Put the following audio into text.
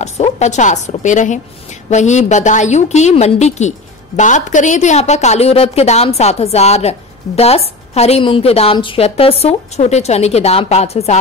450 रुपए रहे। वहीं बदायूं की मंडी की बात करें तो यहाँ पर काली उड़द के दाम 7,010, हरी मूंग के दाम 7600, छोटे चने के दाम 5,000।